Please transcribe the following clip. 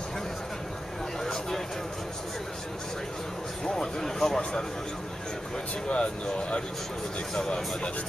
もう全部カバーしてあるのに。こっちは歩くところでカバーまだして。